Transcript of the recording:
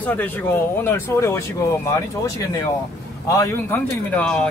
되시고 오늘 서울에 오시고 많이 좋으시겠네요. 아, 여긴 강정입니다.